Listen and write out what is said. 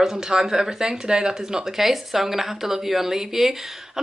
I was on time for everything. Today that is not the case, so I'm gonna have to love you and leave you. And